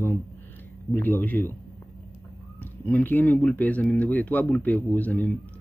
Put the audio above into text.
Boul ki w ap jwe yo. Ou menm ki renmen boul pè zanmi m, nou pote 3 boul pè pou ou zanmi m.